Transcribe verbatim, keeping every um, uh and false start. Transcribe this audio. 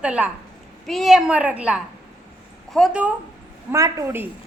તલા, પીએ મરગલા, ખોદું માટુડી.